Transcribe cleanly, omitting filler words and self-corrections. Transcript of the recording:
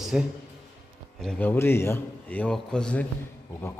Erega buriya iyo wakoze ugakora.